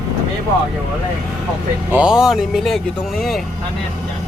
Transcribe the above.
มีบอกอยู่ว่าเลข60 อ๋อ นี่มีเลขอยู่ตรงนี้ ถ้าแน่นจะ